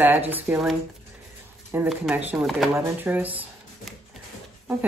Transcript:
Sag is feeling in the connection with their love interest. Okay.